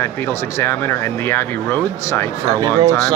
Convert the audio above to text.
Beatles Examiner and the Abbey Road site for a long time.